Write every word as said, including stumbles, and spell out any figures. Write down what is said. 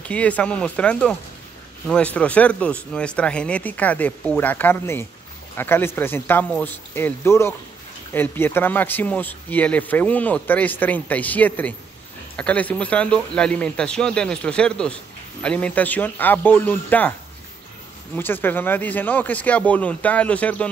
Aquí estamos mostrando nuestros cerdos, nuestra genética de pura carne. Acá les presentamos el Duroc, el Pietrain Maximus y el F uno trescientos treinta y siete. Acá les estoy mostrando la alimentación de nuestros cerdos, alimentación a voluntad. Muchas personas dicen, no, que es que a voluntad los cerdos.